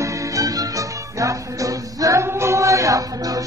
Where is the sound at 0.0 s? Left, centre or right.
Right.